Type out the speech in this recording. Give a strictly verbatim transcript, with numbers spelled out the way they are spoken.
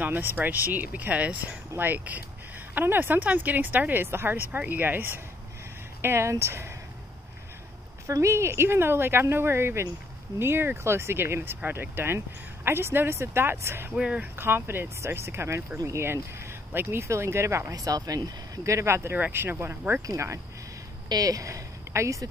On the spreadsheet because, like, I don't know, sometimes getting started is the hardest part, you guys. And for me, even though like I'm nowhere even near close to getting this project done, I just noticed that that's where confidence starts to come in for me, and like me feeling good about myself and good about the direction of what I'm working on. It, I used to